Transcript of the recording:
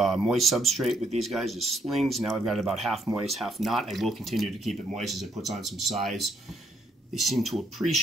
Moist substrate with these guys is slings. Now I've got it about half moist, half not. I will continue to keep it moist as it puts on some size. They seem to appreciate.